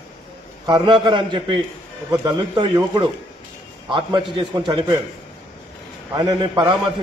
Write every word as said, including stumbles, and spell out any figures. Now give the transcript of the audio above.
కరుణాకర్ అని చెప్పి ఒక దళిత యువకుడు ఆత్మహత్య చేసుకొని చనిపోయారు. ఆయనని పరామర్శ.